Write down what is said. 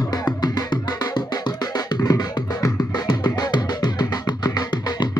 (no speech)